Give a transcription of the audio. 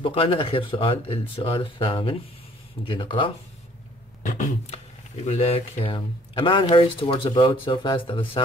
بقى لنا أخير سؤال، السؤال الثامن، نجي نقرأ. يقول لك: A man hurries towards a boat so fast that the sound.